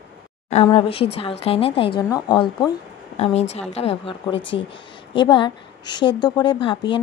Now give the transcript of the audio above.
আমরা বেশি ঝাল খাই না, তাই জন্য অল্পই আমি ঝালটা ব্যবহার করেছি। এবার সেদ্ধ করে ভাপিয়ে।